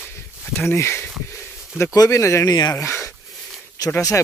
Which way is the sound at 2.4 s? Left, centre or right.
Left.